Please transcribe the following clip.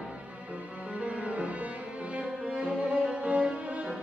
(no speech)